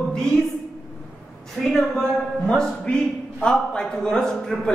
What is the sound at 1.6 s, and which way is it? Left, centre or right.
A man's voice, centre.